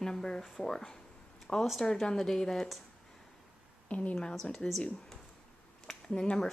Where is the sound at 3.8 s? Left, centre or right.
Left.